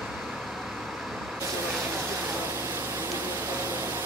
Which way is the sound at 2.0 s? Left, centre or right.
Right.